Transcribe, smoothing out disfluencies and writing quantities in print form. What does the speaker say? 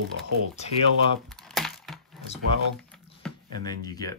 The whole tail up as well. And then you get